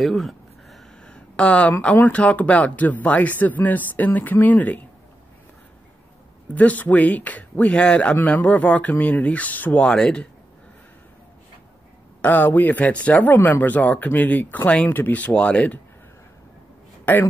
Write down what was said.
I want to talk about divisiveness in the community. This week, we had a member of our community swatted. We have had several members of our community claim to be swatted. And